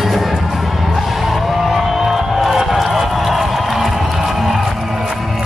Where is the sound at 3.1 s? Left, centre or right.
Centre.